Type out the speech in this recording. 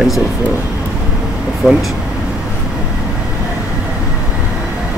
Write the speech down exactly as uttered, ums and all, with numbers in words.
Of uh, font.